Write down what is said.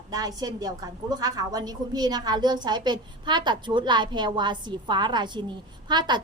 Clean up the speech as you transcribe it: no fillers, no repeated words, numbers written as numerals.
ได้เช่นเดียวกันคุณลูกค้าขาวันนี้คุณพี่นะคะ เลือกใช้เป็นผ้าตัดชุดลายแพรวาสีฟ้าราชินี ผ้าตัด